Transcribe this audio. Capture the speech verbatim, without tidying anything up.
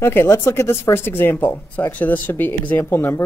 Okay, let's look at this first example. So actually this should be example number